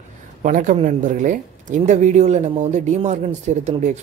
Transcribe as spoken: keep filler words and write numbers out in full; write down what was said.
வணக்கம் நண்பர்களே, இந்த வீடியோவில் நம்ம வந்து டிமார்கன்ஸ் தியரத்தினுடைய.